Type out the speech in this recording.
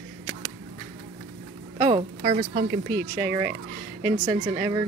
Oh, Harvest Pumpkin Peach. Yeah, you're right. Incense and